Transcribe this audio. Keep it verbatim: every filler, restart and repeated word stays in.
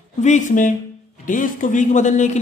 Weeks में। Days को week में बदलने के